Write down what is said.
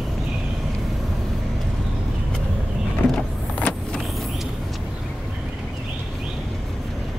(no speech)